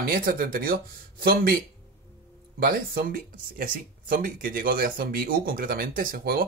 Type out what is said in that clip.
También está entretenido. Zombie, ¿vale? Zombie, y así, Zombie, que llegó de ZombiU concretamente ese juego.